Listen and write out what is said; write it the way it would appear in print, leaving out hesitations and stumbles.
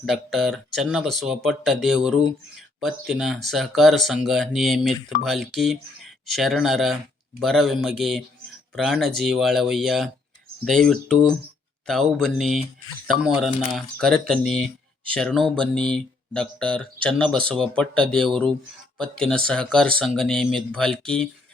Doctor Channabasava Pattadevaru ಪತ್ತಿನ ಸಹಕಾರ ಸಂಘ ನಿಯಮಿತ ಭಾಲ್ಕಿ. ಶರಣರ ಬರವೆಮಗೆ ಪ್ರಾಣ ಜೀವಾಳವಯ್ಯ. ದಯವಿಟ್ಟು ತಾವು ಬನ್ನಿ, ತಮ್ಮವರನ್ನು ಕರೆತನ್ನಿ, ಶರಣು ಬನ್ನಿ. ಡಾಕ್ಟರ್ ಚನ್ನಬಸವ ಪಟ್ಟದೇವರು ಪತ್ತಿನ ಸಹಕಾರ ಸಂಘ ನಿಯಮಿತ ಭಾಲ್ಕಿ.